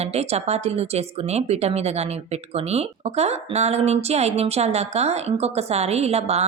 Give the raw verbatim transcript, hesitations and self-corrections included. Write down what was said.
అంటే చపాతీలు చేసుకునే పీట మీద కానీ పెట్టుకొని ఒక నాలుగు నుంచి ఐదు నిమిషాల దాకా ఇంకొకసారి ఇలా బాగా.